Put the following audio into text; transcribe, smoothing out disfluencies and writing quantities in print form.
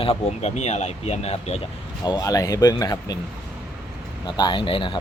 นะครับผมก็มีอะไรเปลี่ยนนะครับ เดี๋ยวจะเอาอะไรให้เบิ้งนะครับเป็น หน้าตาอย่างไรนะครับ